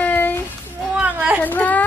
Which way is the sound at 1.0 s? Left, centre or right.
Centre.